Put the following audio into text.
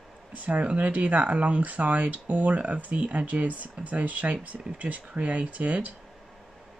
So I'm going to do that alongside all of the edges of those shapes that we've just created.